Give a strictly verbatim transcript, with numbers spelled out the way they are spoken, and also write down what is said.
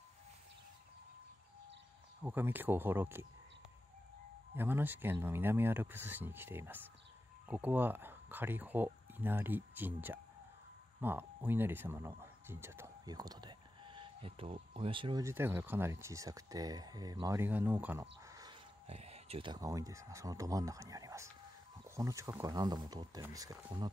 狼紀行放浪記、山梨県の南アルプス市に来ています。ここは仮穂稲荷神社、まあお稲荷様の神社ということで、えっと、お社自体がかなり小さくて、えー、周りが農家の、えー、住宅が多いんですが、そのど真ん中にあります。ここの近くは何度も通ってるんですけど、こんな